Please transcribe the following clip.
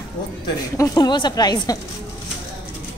वो सरप्राइज है।